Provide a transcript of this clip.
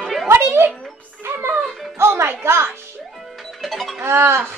What did you... Emma! Oh my gosh. Ugh.